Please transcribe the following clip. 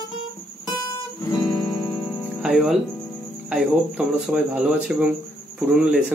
Hi all, I hope তোমরা সবাই ভালো আছো এবং পুরনো লেসন।